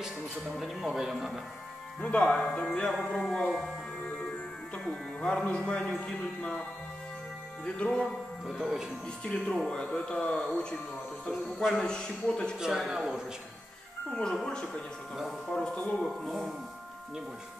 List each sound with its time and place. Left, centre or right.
0.0 s speech: centre
2.0 s a man's voice: centre
4.8 s speech: centre
5.4 s speech: left
7.6 s a man's voice: centre
9.2 s a man's voice: centre
12.7 s speech: centre
14.1 s a man's voice: centre
16.0 s speech: centre